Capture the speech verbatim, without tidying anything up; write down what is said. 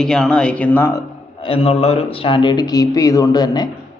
ക്കാണ് അയക്കുന്ന എന്നുള്ള ഒരു സ്റ്റാൻഡേർഡ് കീപ്പ് ചെയ്തുകൊണ്ട് തന്നെ.